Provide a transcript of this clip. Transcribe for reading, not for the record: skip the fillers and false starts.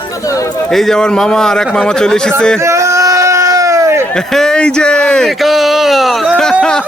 এই যে আমার মামা, আর এক মামা চলে এসেছে। এই যে।